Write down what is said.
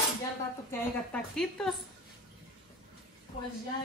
Ya al rato que haya taquitos, pues ya.